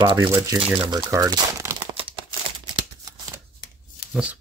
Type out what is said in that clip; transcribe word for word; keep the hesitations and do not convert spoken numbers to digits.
Bobby Witt Junior number card. This